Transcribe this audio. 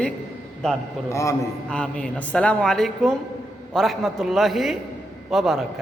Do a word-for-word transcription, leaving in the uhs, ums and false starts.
দান করুন। আমিন। আমিন। আসসালামু আলাইকুম ওয়া রাহমাতুল্লাহি ওয়া বারাকাতুহু।